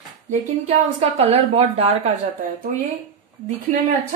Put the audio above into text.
लेकिन क्या उसका कलर बहुत डार्क आ जाता है, तो ये दिखने में अच्छा।